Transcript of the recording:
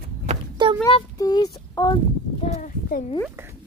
Then we have these on the thing.